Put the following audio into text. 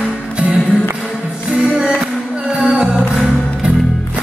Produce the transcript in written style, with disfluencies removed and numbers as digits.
Can't forget the feeling of love.